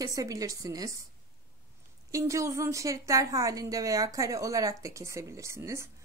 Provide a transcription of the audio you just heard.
Kesebilirsiniz. İnce uzun şeritler halinde veya kare olarak da kesebilirsiniz.